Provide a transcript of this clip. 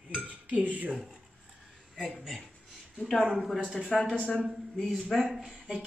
Így, ki is jön. Egybe. Utána, amikor ezt felteszem vízbe, egy